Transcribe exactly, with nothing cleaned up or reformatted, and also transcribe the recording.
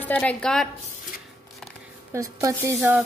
That I got. Let's put these all.